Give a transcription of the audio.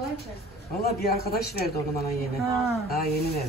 Valla bir arkadaş verdi onu bana yeni. Ha. Daha yeni verdi.